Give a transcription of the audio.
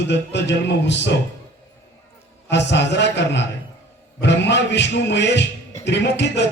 दत्त जन्म उत्सव हा साजरा करणार आहे. ब्रह्मा, विष्णू, महेश त्रिमुखी.